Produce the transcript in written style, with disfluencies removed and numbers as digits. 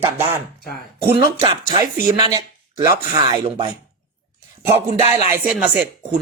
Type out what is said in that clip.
กลับด้าน ใช่ คุณต้องกลับใช้ฟิล์มหน้าเนี้ยแล้วถ่ายลงไป พอคุณได้ลายเส้นมาเสร็จคุณ